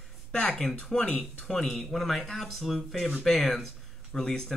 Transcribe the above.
Back in 2020, one of my absolute favorite bands released an